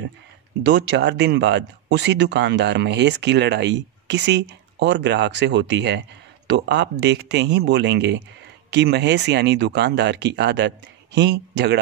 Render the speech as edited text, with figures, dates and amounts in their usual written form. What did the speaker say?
2-4 दिन बाद उसी दुकानदार महेश की लड़ाई किसी और ग्राहक से होती है तो आप देखते ही बोलेंगे कि महेश यानी दुकानदार की आदत ही झगड़ा।